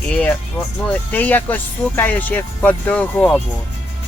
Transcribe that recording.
І ну, ти якось слухаєш їх по-другому.